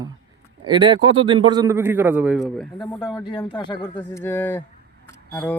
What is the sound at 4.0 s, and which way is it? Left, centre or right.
Speech, centre.